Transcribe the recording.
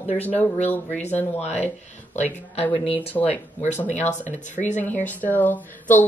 There's no real reason why like I would need to like wear something else, and it's freezing here still. It's a